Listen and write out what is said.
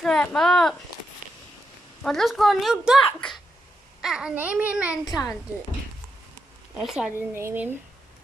Crap up. But let's go new duck. I name him Enchanted. I tried to name him.